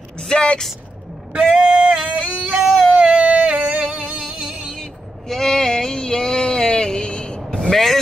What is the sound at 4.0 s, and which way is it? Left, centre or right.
Music, right.